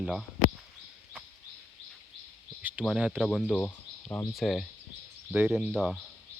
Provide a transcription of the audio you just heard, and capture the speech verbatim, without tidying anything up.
ಇಲ್ಲ. ಇಷ್ಟು ಮನೆ ಹತ್ರ ಬಂದು ಆರಾಮ್ಸೆ ಧೈರ್ಯದಿಂದ.